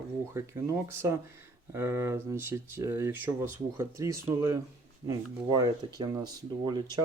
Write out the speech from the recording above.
Вуха Еквінокса. Значить, якщо у вас вуха тріснули, ну, буває таке у нас доволі часто.